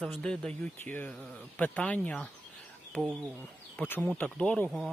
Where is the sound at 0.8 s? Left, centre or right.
Left.